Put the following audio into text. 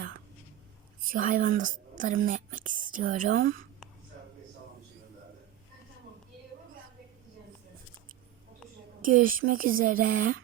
Şu hayvan dostlarımla yapmak istiyorum. Görüşmek üzere.